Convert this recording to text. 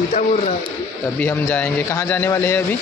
अभी हम जाएंगे, कहाँ जाने वाले हैं अभी?